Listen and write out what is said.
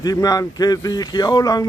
ทีมงานเคซีเขียวลัง